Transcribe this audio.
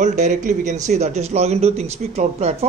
Directly we can see that. Just log into ThingSpeak Cloud Platform.